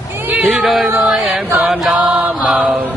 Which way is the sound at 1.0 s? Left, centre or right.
Centre.